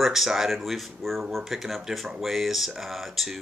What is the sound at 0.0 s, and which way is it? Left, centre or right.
Speech, centre.